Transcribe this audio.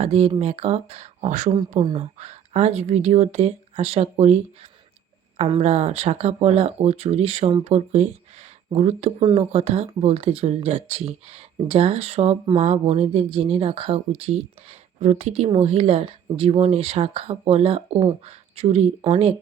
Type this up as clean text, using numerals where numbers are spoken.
তাদের মেকআপ অসম্পূর্ণ। আজ ভিডিওতে আশা করি আমরা শাঁখা পলা ও চুড়ির সম্পর্কে গুরুত্বপূর্ণ কথা বলতে চলে যাচ্ছি, যা সব মা বোনেদের জেনে রাখা উচিত। প্রতিটি মহিলার জীবনে শাঁখা পলা ও চুড়ি অনেক।